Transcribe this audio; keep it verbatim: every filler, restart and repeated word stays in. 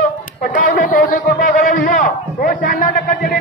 पचास में पहुंचे, कृपा करो भैया। दो शानदार टक्कर चली।